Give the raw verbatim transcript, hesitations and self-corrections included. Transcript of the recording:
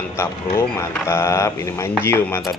Mantap bro, mantap. Ini manjiu, mantap.